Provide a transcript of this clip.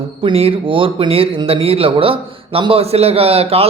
உப்பு நீர், உவர்ப்பு நீர், இந்த நீரில் கூட நம்ம சில கால.